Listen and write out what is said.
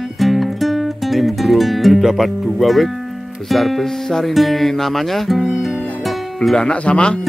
Nimbrung ini dapat dua weh. Besar-besar ini namanya belanak sama.